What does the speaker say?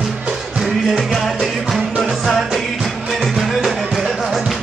Derileri geldi, kumları serdi, çimleri döne döne de verdi.